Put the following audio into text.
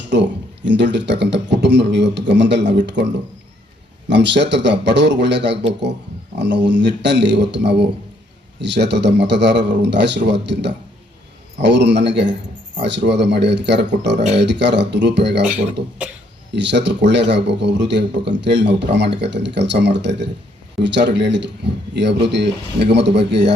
ಅಷ್ಟು ಹಿಂದುಳಿದಿರ್ತಕ್ಕಂಥ ಕುಟುಂಬಗಳು ಇವತ್ತು ಗಮನದಲ್ಲಿ ನಾವು ಇಟ್ಕೊಂಡು ನಮ್ಮ ಕ್ಷೇತ್ರದ ಬಡವ್ರಿಗೆ ಒಳ್ಳೇದಾಗಬೇಕು ಅನ್ನೋ ಒಂದು ನಿಟ್ಟಿನಲ್ಲಿ ಇವತ್ತು ನಾವು ಈ ಕ್ಷೇತ್ರದ ಮತದಾರರ ಒಂದು ಆಶೀರ್ವಾದದಿಂದ ಅವರು ನನಗೆ ಆಶೀರ್ವಾದ ಮಾಡಿ ಅಧಿಕಾರ ಕೊಟ್ಟವರ, ಆ ಅಧಿಕಾರ ದುರುಪಯೋಗ ಆಗಬಾರ್ದು, ಈ ಕ್ಷೇತ್ರಕ್ಕೆ ಒಳ್ಳೇದಾಗಬೇಕು, ಅಭಿವೃದ್ಧಿ ಆಗಬೇಕು ಅಂತೇಳಿ ನಾವು ಪ್ರಾಮಾಣಿಕತೆಯಿಂದ ಕೆಲಸ ಮಾಡ್ತಾಯಿದ್ದೀರಿ. ವಿಚಾರಗಳು ಹೇಳಿದರು ಈ ಅಭಿವೃದ್ಧಿ ನಿಗಮದ ಬಗ್ಗೆ.